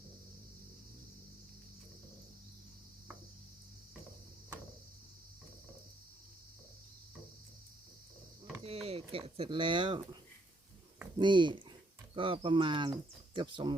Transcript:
โอเค แกะเสร็จแล้ว นี่ ก็ประมาณเกือบ